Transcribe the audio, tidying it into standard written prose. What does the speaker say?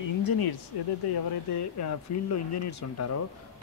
Engineers ఏదైతే ఎవరైతే ఫీల్డ్లో ఇంజనీర్స్ ఉంటారో.